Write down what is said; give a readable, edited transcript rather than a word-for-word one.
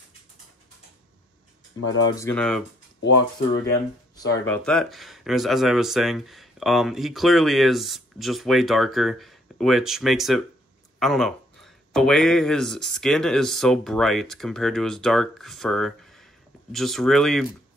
My dog's gonna walk through again. Sorry about that. Anyways, as I was saying, he clearly is just way darker, which makes it, I don't know, the way his skin is so bright compared to his dark fur just really